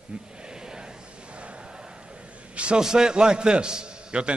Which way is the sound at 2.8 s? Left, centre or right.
Centre.